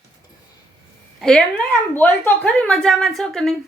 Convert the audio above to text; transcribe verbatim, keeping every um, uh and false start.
એમ નહીં, આમ બોલ તો ખરી, મજામાં છો કે નહીં?